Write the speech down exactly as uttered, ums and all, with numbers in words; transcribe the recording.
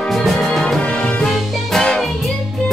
二人で行く。